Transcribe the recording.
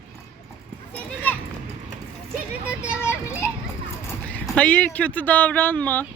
Seni de dövebilir. Hayır, kötü davranma.